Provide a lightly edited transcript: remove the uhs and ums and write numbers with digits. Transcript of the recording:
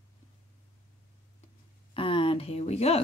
And here we go.